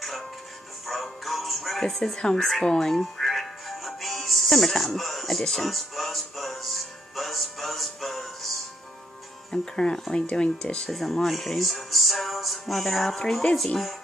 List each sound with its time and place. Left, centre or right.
0.8 s music: centre
2.1 s speech: centre
3.0 s music: centre
9.5 s speech: centre
10.9 s speech: centre